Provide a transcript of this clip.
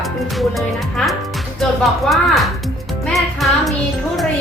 คุณครูเลยนะคะ โจทย์บอกว่า แม่ค้ามีทุเรี